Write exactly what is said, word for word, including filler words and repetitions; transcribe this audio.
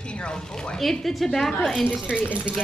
If the tobacco industry is against